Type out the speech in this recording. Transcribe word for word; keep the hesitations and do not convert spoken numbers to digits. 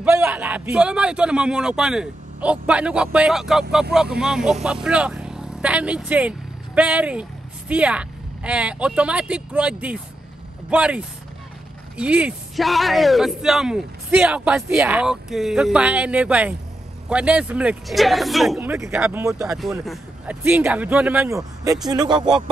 Ba yo ala bi. Solo ma ito ni ma mo no kpa ne. O kpa ni ko kpe. Ka ka ka block ma mo. O kpa block, timing chain, bearing, steer, eh, automatic clutch disc, Boris, yeast. Ka steer mu. Steer, o kpa steer. Okay. Ka kpa ene gba. Condensed milk. Jesus. Milk ka bi moto atone. Tinga bi don ma nyo. Le chu ni ko ko.